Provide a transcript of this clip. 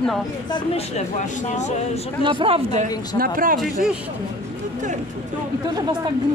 Tak myślę właśnie, że to Naprawdę, naprawdę. I to, że was tak.